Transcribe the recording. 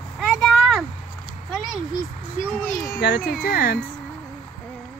Adam! Honey, he's chewing. You gotta take turns.